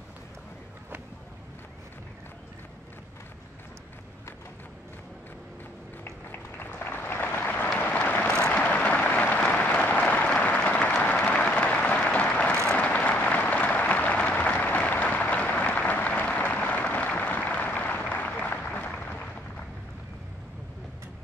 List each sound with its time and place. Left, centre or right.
6.3 s applause: left
7.8 s a sound: left
11.0 s applause: left